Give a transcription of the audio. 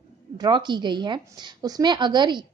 draw की गई है उसमें अगर